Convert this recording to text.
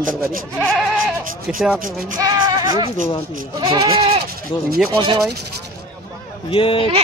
करी कितने आपके भाई? वो भी दो दांत ही है। दो। ये कौन से भाई? ये।